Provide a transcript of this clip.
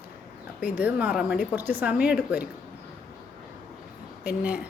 അപ്പോൾ ഇത് മാറാൻ വേണ്ടി കുറച്ച് സമയം എടുക്കുമായിരിക്കും. പിന്നെ.